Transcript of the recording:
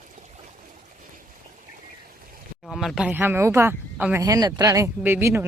અમારા ભાઈ સામે ઊભા, અમે હે ને ત્રણેય બે બીનું.